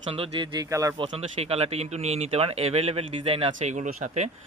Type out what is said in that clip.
পছন্দ, যে যেই কালার পছন্দ সেই কালারটি কিন্তু নিয়ে নিতে পারেন। অ্যাভেলেবেল ডিজাইন আছে এগুলোর সাথে।